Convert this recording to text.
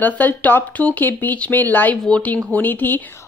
दरअसल टॉप 2 के बीच में लाइव वोटिंग होनी थी।